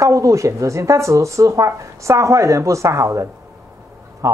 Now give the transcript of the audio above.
高度选择性，他只是杀坏人，不杀好人。